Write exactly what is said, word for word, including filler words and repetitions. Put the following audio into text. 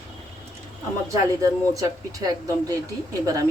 আমার জালিদার মৌচাক পিঠা একদম রেডি। এবার আমি